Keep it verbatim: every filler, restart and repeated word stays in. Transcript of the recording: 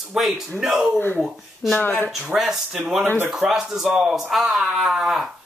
Wait, no! No. She got dressed in one of the cross dissolves. Ah!